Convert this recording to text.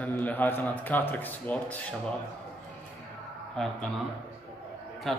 هاي قناة كاتريك سبورت شباب، هاي القناة.